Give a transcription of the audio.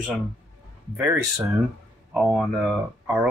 Them very soon on our